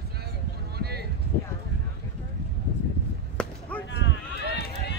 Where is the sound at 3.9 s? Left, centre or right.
Left.